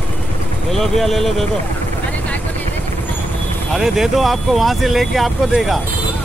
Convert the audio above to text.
ले लो भैया, ले लो, दे दो। अरे दे दो, आपको वहाँ से लेके आपको देगा।